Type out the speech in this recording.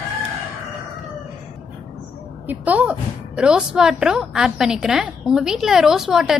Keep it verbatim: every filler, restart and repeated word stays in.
இப்போது rose வாட்டரும் add பண்ணிக்கிறேன். உங்கள் வீட்டில் ரோஸ் வாட்டர்